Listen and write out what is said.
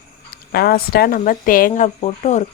லாஸ்ட்டாக நம்ம தேங்காய் போட்டு ஒரு